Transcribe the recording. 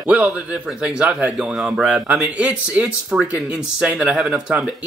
With all the different things I've had going on, Brad. I mean, it's freaking insane that I have enough time to